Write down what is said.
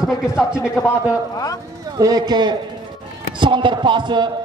के साथ छीनने के बाद एक शानदार पास।